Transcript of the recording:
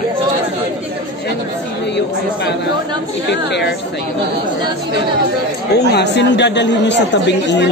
And sino yung parang i-prepare sa'yo? Oo nga, sinong dadalhin niyo sa tabing ilog?